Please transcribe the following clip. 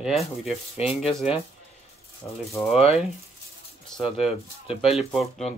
Yeah, with your fingers, yeah. Olive oil, so the belly pork don't.